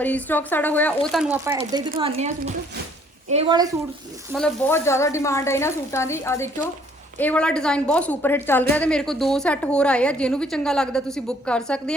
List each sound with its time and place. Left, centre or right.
0.0 s a woman's voice: centre
4.3 s a woman's voice: centre